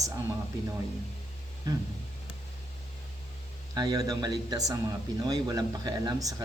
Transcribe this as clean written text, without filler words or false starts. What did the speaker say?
Ang mga Pinoy. Ayaw daw maligtas ang mga Pinoy, walang pakialam sa